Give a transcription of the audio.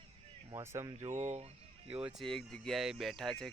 મોસમ જુઓ કેવો છે, એક જગ્યાએ બેઠા છે.